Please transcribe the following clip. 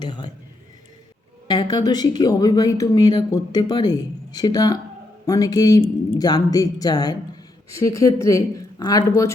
হয়। একাদশী কি অবিবাহিত মেয়েরা করতে পারে, সেটা অনেকেই জানতে চায়। সেক্ষেত্রে 8 বছর।